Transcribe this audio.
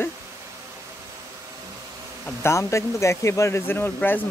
আর দামটা কিন্তু একেবারে রিজনেবল প্রাইস।